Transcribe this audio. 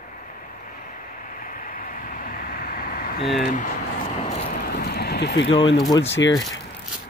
And if we go in the woods here,